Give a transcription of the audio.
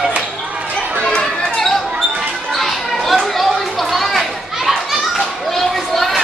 Why are we always behind? We're always last.